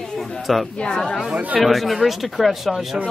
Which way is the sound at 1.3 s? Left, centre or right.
Right.